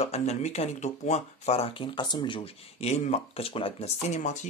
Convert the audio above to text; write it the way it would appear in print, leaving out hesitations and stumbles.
ان ال mécanique de points فراه كينقسم لجوج، يا اما كتكون عندنا cinématique.